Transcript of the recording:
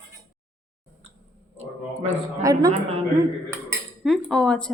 আর না? ও আচ্ছা।